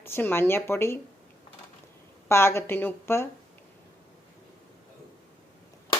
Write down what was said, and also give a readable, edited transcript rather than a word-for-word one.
മഞ്ഞൾപ്പൊടി, പാകത്തിന് ഉപ്പ്.